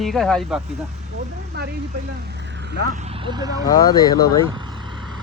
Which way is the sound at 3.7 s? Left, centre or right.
Centre.